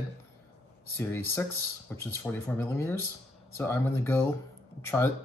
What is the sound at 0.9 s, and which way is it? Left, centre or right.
Speech, centre.